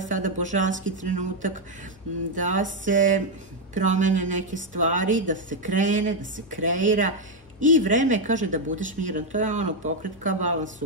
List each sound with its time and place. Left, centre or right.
0.0 s speech: right
2.3 s a woman's voice: right